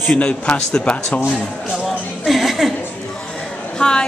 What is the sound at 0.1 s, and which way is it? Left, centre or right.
Speech, left.